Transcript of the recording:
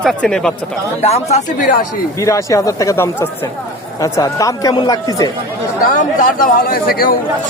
চাচ্ছেন এই বাচ্চাটা? দাম চাচ্ছি 82। 82,000 টাকা দাম চাচ্ছেন। আচ্ছা, দাম কেমন লাগতেছে? দাম যার যা ভালো হয়েছে, কেউ।